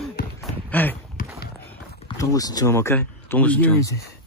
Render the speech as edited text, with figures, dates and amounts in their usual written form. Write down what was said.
Hey, don't listen to him, okay? Don't listen to him. Is it?